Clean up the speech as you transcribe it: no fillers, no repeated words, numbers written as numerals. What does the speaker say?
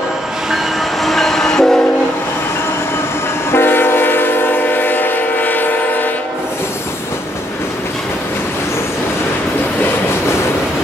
(no speech)